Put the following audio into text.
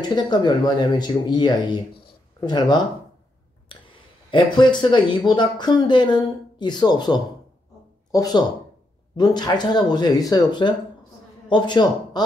최대값이 얼마냐면 지금 2야, 2. 그럼 잘 봐. fx가 2보다 큰 데는 있어, 없어? 없어. 눈 잘 찾아보세요. 있어요, 없어요? 없죠.